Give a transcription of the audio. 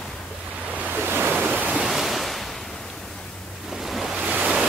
(no speech)